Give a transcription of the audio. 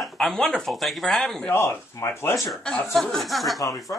I'm wonderful. Thank you for having me. Oh, my pleasure. Absolutely. It's Free Comedy Friday.